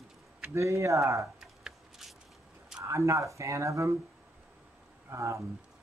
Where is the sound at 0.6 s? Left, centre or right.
Right.